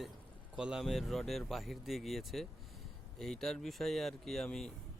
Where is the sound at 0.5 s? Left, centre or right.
Centre.